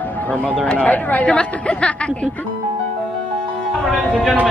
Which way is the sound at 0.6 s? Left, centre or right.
Left.